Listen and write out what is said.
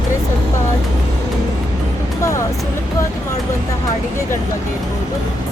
ಸ್ವಲ್ಪ ತುಂಬ ಸುಲಭವಾಗಿ ಮಾಡುವಂತಹ ಅಡಿಗೆಗಳ ಬಗ್ಗೆ ಇರ್ಬೋದು.